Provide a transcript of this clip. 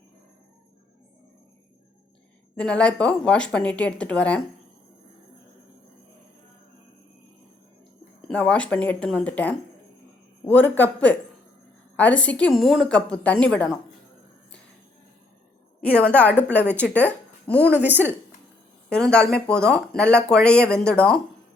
இது நல்லா இப்போ வாஷ் பண்ணிவிட்டு எடுத்துகிட்டு வரேன். நான் வாஷ் பண்ணி எடுத்துன்னு வந்துட்டேன். ஒரு கப்பு அரிசிக்கு 3 கப்பு தண்ணி விடணும். இதை வந்து அடுப்பில் வச்சுட்டு 3 விசில் இருந்தாலுமே போதும், நல்லா குழைய வெந்துடும்.